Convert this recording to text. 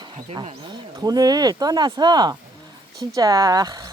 받을 만하네. 돈을 떠나서 진짜.